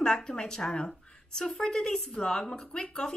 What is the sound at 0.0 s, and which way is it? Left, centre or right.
A woman's voice, left.